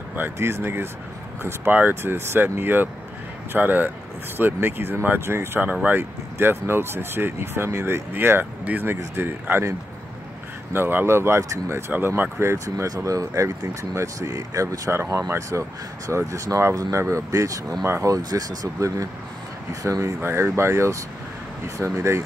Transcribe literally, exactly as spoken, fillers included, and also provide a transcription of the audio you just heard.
Like, these niggas conspired to set me up, try to slip Mickeys in my drinks, trying to write death notes and shit. You feel me? They, yeah, these niggas did it. I didn't. No, I love life too much. I love my creator too much. I love everything too much to ever try to harm myself. So just know I was never a bitch on my whole existence of living. You feel me? Like everybody else, you feel me? They